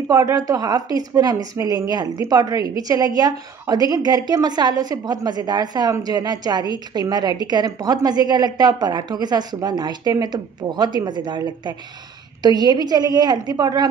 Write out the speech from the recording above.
Powder, तो half tea spoon हम इसमें लेंगे हल्दी पाउडर, ये भी चला गया। और देखिए घर के मसालों से बहुत मज़ेदार सा हम जो है ना अचारी कीमा रेडी करें, बहुत मज़े का लगता है और पराठों के साथ सुबह नाश्ते में तो बहुत ही मज़ेदार लगता है। तो ये भी चले गए हल्दी पाउडर। हम।